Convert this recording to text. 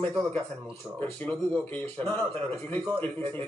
Método que hacen mucho. Pero si no dudo que ellos sean No, pero te explico.